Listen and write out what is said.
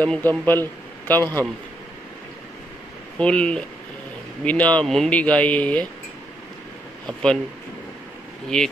कम compel कम हम full बिना मुंडी गाय है ये। अपन ये।